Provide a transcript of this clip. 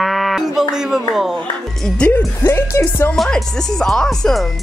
Unbelievable. Dude, thank you so much. This is awesome.